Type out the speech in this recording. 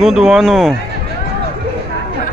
Segundo ano.